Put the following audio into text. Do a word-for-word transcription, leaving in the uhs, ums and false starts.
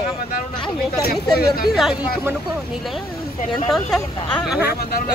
Ay, es que a mí se me olvida y como no puedo ni leer. Y entonces, ah, ajá.